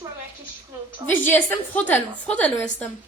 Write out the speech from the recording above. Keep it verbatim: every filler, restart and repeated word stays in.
Mam jakiś klucz. Wiesz, gdzie jestem? W hotelu. W hotelu jestem.